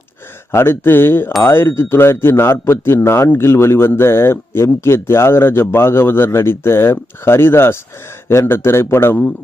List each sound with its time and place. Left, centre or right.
0.5 s speech: left